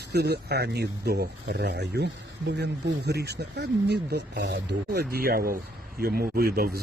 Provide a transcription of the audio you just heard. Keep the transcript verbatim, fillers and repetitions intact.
Пустили ані до раю, бо він був грішний, ані до аду. Але дьявол йому видав.